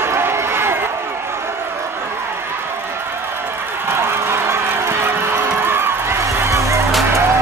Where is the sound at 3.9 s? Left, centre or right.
Right.